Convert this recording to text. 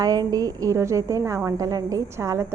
Hi అండి, ఈరోజైతే నా వంటలండి చాలా.